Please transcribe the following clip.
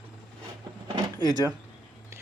এই যে।